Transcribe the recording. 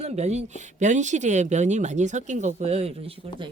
면실이에요. 면이 많이 섞인 거고요. 이런 식으로.